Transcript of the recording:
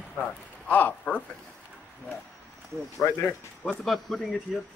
Ah, perfect. Yeah. Right there. What about putting it here?